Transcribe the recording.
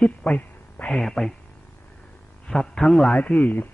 คิดไปแผ่ไป สัตว์ทั้งหลายที่